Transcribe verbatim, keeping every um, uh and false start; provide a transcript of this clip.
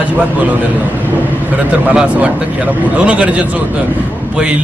अजिबात बोलवलेलं नव्हतं. खरं तर मला असं वाटतं की याला बोलवणं गरजेचं होतं. पहिलं.